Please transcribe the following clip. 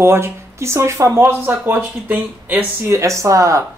Que são os famosos acordes que tem essa